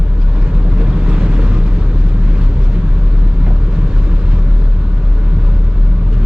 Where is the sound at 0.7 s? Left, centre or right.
Right.